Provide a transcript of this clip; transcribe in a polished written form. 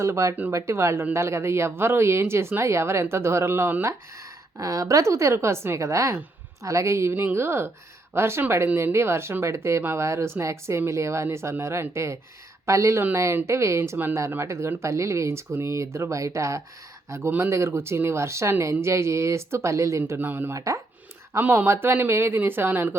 వెసులుబాటుని బట్టి వాళ్ళు ఉండాలి కదా. ఎవరు ఏం చేసినా, ఎవరు ఎంత దూరంలో ఉన్నా బ్రతుకు తెరువు కోసమే కదా. అలాగే ఈవినింగు వర్షం పడిందండి. వర్షం పడితే మా వారు స్నాక్స్ ఏమీ లేవా అనేసి అన్నారు. అంటే పల్లీలు ఉన్నాయంటే వేయించమన్నారు అనమాట. ఇదిగోండి పల్లీలు వేయించుకుని ఇద్దరు బయట గుమ్మం దగ్గర కూర్చుని వర్షాన్ని ఎంజాయ్ చేస్తూ పల్లీలు తింటున్నాం అనమాట. అమ్మో మొత్తం అన్నీ మేమే తినేసామని అనుకో.